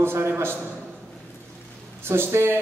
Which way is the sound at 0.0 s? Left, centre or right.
Right.